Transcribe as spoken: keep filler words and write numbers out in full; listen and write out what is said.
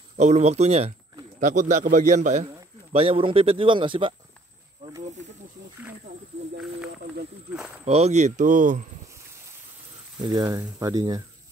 Oh, belum waktunya. Takut nggak kebagian, Pak ya? Banyak burung pipit juga nggak sih, Pak? Kalau burung pipit musim-musiman, Pak, untuk bulan delapan bulan tujuh. Oh gitu. Ini dia padinya.